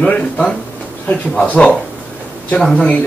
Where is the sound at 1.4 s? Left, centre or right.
Centre.